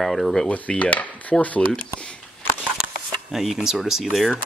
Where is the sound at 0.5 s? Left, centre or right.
Left.